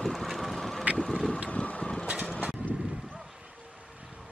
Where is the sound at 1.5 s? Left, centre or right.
Left.